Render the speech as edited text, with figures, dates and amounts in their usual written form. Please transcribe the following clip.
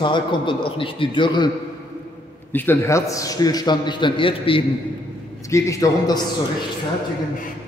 Kommt und auch nicht die Dürre, nicht ein Herzstillstand, nicht ein Erdbeben. Es geht nicht darum, das zu rechtfertigen.